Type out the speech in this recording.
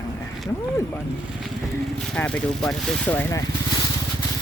นู่นบอล พาไปดูบอลสวยๆหน่อย